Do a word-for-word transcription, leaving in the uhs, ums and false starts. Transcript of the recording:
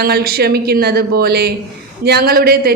ഞങ്ങൾ ക്ഷമിക്കുന്നത് പോലെ ഞങ്ങളുടെ.